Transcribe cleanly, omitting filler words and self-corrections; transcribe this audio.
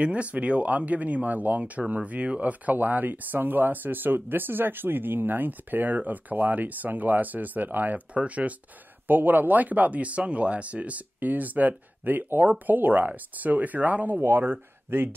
In this video, I'm giving you my long-term review of Kelati sunglasses. So this is actually the ninth pair of Kelati sunglasses that I have purchased. But what I like about these sunglasses is that they are polarized. So if you're out on the water, they